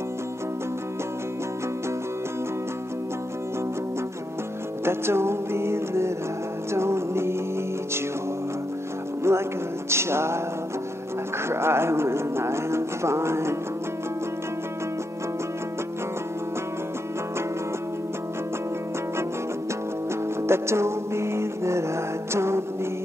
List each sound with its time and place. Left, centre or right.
4.8 s music: right
9.3 s music: right
9.8 s speech: right
11.4 s speech: right
20.4 s music: right